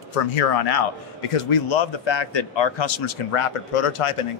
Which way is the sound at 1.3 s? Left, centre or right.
Left.